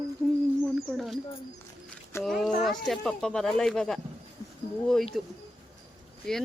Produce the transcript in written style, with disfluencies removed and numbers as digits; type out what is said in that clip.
ಅನ್ಕೊಂಡವನು. ಓ, ಅಷ್ಟೇ, ಪಪ್ಪ ಬರಲ್ಲ ಇವಾಗ. ಬೂ ಹೋಯ್ತು. ಏನು?